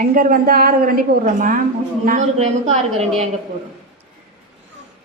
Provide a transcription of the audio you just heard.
அங்கர் வந்து 6 கரண்டி போடுறோமா? 300 கிராமுக்கு 6 கரண்டி அங்கே போடுறோம்.